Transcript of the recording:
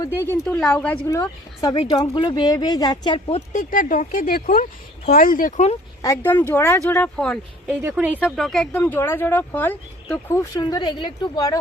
দিয়ে কিন্তু লাউ গাছগুলো সব এই ডঁকগুলো বেয়ে বেয়ে যাচ্ছে। আর প্রত্যেকটা ডঁকে দেখুন ফল, দেখুন একদম জোড়া জোড়া ফল। এই দেখুন এইসব ডকে একদম জোড়া জোড়া ফল, তো খুব সুন্দর। এগুলো একটু বড়।